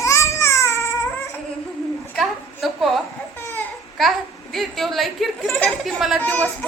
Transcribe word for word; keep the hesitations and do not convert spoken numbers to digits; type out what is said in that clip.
का नको का दे? ते लई किरकिर करते मला दिवस.